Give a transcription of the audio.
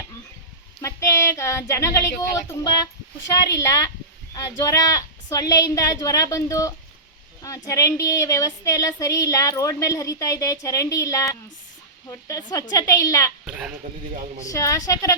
ಮತ್ತೆ ಜನಗಳಿಗೂ ತುಂಬ ಹುಷಾರಿಲ್ಲ. ಜ್ವರ, ಸೊಳ್ಳೆಯಿಂದ ಜ್ವರ ಬಂದು ಚರಂಡಿ ವ್ಯವಸ್ಥೆ ಎಲ್ಲ ಸರಿ ಇಲ್ಲ. ರೋಡ್ ಮೇಲೆ ಹರಿತಾ ಇದೆ, ಚರಂಡಿ ಇಲ್ಲ, ಒಟ್ಟು ಸ್ವಚ್ಛತೆ ಇಲ್ಲ. ಶಾಸಕರ.